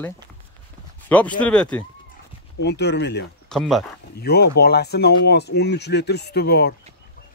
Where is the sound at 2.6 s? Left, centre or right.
Left.